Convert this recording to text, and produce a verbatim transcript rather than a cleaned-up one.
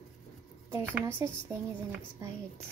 There's no such thing as an expired.